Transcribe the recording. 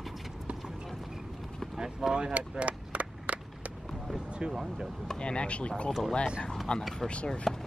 Nice volley, Hector. There's two line judges. And actually called a let on that first serve.